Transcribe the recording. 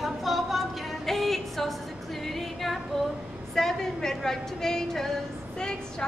Fall pumpkins. 8 sauces including apple. 7 red ripe tomatoes. 6.